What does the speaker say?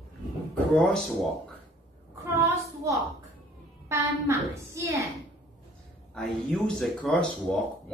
Crosswalk. Crosswalk 斑马线。 I use the crosswalk.